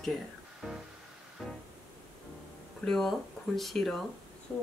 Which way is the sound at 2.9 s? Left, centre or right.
Centre.